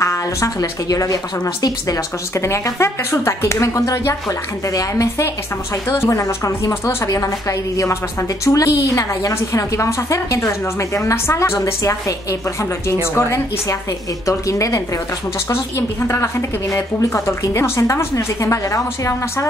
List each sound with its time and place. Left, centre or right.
0.0 s a woman's voice: left
7.1 s a woman's voice: left
14.2 s a woman's voice: left
16.0 s a woman's voice: left